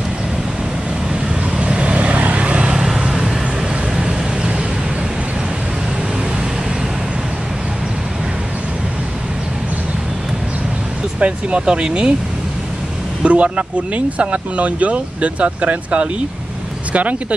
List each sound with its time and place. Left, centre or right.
1.6 s vehicle: centre
11.1 s speech: right
13.2 s speech: right